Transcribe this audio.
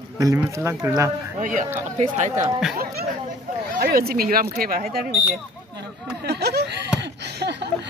Nali mathālākla. Oh, ya, face haida. Arui zimik hiva makhei ba, haida arui shi.